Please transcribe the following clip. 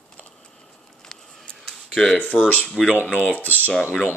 Okay, first, we don't know if the sun, we don't